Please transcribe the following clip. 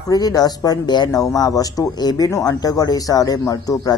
આકૃતિ 10.29માં વસ્તુ એબીનું અંતર્ગોળ રેસા વડે મળતું.